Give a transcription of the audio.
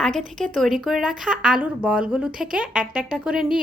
আগে থেকে তৈরি করে রাখা আলুর বলগুলো থেকে একটা একটা করে নিয়ে।